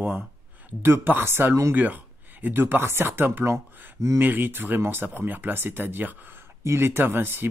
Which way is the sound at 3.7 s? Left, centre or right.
Right.